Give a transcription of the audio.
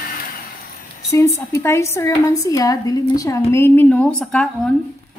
Since appetizer man siya, dili man siya ang main menu sa kaon.